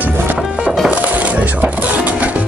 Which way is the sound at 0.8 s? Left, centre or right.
Right.